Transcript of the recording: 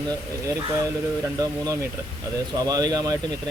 ഏറിപ്പോയാലൊരു 2-3 metre. അത് സ്വാഭാവികമായിട്ടും ഇത്രയും.